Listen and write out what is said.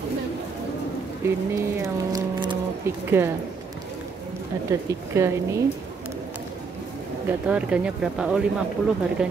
Ini yang 3, ada 3 ini, nggak tahu harganya berapa. Oh, 50 harganya.